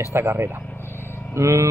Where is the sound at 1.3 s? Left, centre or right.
Right.